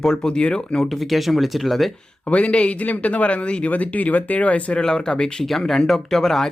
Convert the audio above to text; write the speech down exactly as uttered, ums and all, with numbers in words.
ഇപ്പോൾ പുതിയൊരു നോട്ടിഫിക്കേഷൻ വിളിച്ചിട്ടുള്ളത്. അപ്പോൾ ഇതിന്റെ ഏജ് ലിമിറ്റ് എന്ന് പറയുന്നത് ഇരുപത് ടു ഇരുപത്തേഴ് വയസ്സ് വരെയുള്ളവർക്ക് അപേക്ഷിക്കാം. രണ്ട് ഒക്ടോബർ.